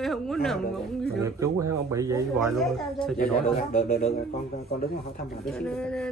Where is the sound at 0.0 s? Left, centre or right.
Centre.